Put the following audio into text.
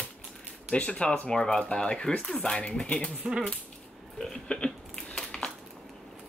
They should tell us more about that. Like, who's designing these?